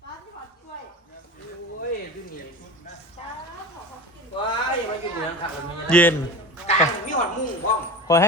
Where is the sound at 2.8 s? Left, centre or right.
Centre.